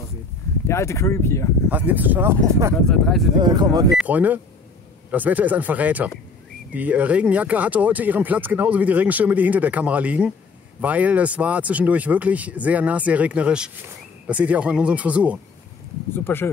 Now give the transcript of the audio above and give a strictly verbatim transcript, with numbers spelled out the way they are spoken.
Der alte Creep hier. Hast du jetzt schon auf? Seit dreißig Sekunden. Äh, komm, okay. Freunde, das Wetter ist ein Verräter. Die Regenjacke hatte heute ihren Platz genauso wie die Regenschirme, die hinter der Kamera liegen, weil es war zwischendurch wirklich sehr nass, sehr regnerisch. Das seht ihr auch an unseren Frisuren. Super schön.